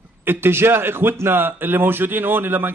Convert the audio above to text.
اتجاه اخوتنا اللي موجودين هون لما.